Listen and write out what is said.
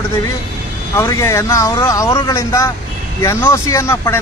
ಅವರಿಗೆ ಅವರುಗಳಿಂದ NOCಯನ್ನು.